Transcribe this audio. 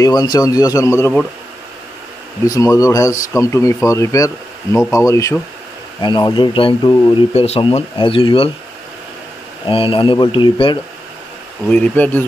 A1707 motherboard. This motherboard has come to me for repair, no power issue, and already trying to repair someone as usual and unable to repair. We repair this.